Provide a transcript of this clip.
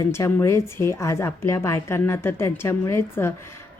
त्यांच्यामुळेच हे आज आपल्या बायकांना तर त्यांच्यामुळेच.